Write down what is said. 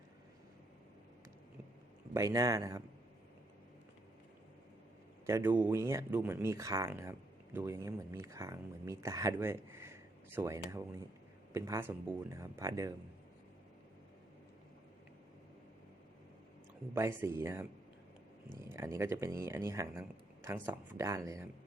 ใบหน้านะครับ จะดูอย่างเงี้ยดูเหมือนมีคางนะครับ ดูอย่างเงี้ยเหมือนมีคางเหมือนมีตาด้วย สวยนะครับองค์นี้เป็นพระสมบูรณ์นะครับ พระเดิม หูใบสีนะครับ นี่อันนี้ก็จะเป็นอย่างนี้ อันนี้ห่างทั้งสองด้านเลยครับ